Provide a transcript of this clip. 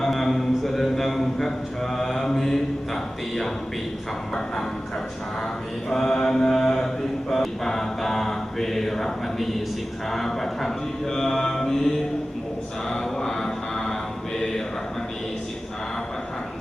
Dhammaṃ saraṇaṃ gacchāmi. Tatiyampi dhammaṃ gacchāmi. Pāṇātipātā veramaṇī sikkhāpadaṃ samādiyāmi. Musāvādā veramaṇī sikkhāpadaṃ